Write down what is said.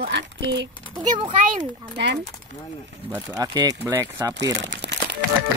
Akik. Ini bukain. Dan batu akik black sapphire.